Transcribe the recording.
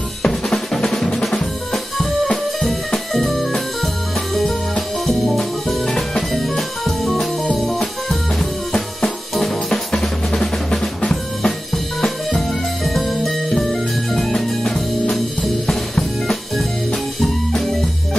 (no speech)